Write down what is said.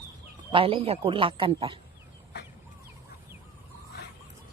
ไปเล่นกับกุดลักกันปะ